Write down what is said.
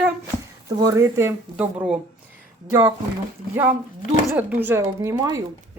Творити добро. Дякую. Я дуже-дуже обнімаю.